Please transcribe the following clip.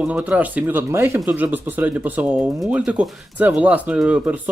Повнометражці Mutant Mayhem, тут вже безпосередньо по самому мультику. Це власною персоною.